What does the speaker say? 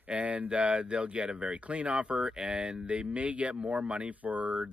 And they'll get a very clean offer, and they may get more money for